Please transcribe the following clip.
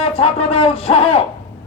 ছাত্রদল সহ।